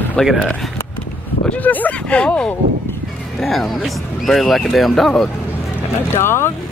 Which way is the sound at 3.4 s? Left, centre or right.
Centre.